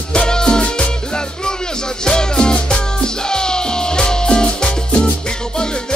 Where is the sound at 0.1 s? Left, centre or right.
Left.